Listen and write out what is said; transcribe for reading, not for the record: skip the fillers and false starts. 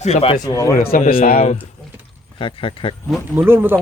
ซ้ำไป ซ้ำไปสาว คักคักคัก มื้อรุ่นบ่ต้อง